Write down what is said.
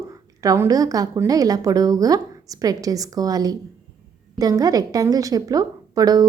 రౌండ్గా కాకుండా ఇలా పొడవుగా స్ప్రెడ్ చేసుకోవాలి. ఈ విధంగా రెక్టాంగిల్ షేప్లో పొడవు.